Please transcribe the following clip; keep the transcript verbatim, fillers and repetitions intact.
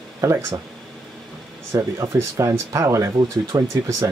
Alexa, set the office fan's power level to twenty percent.